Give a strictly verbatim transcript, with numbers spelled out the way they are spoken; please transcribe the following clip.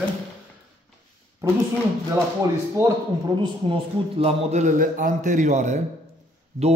Produsul de la Polisport, un produs cunoscut la modelele anterioare.